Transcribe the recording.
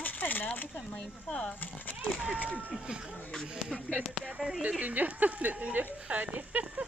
Makan lah, bukan main car. Dia tunjuk car dia.